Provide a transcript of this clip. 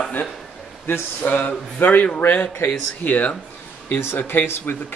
This very rare case here is a case with the